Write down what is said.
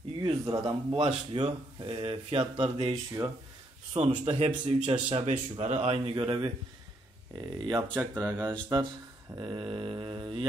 100 liradan başlıyor. Fiyatlar değişiyor. Sonuçta hepsi 3 aşağı 5 yukarı aynı görevi yapacaktır arkadaşlar.